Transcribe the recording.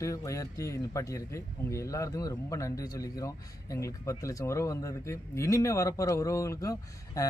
உயர்த்தி நிப்பாட்டியிருக்கு. உங்கள் எல்லாத்துக்குமே ரொம்ப நன்றி சொல்லிக்கிறோம். எங்களுக்கு 10 லட்சம் உறவு வந்ததுக்கு. இனிமேல் வரப்போகிற உறவுகளுக்கும்.